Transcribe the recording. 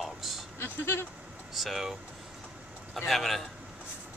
So I'm having a.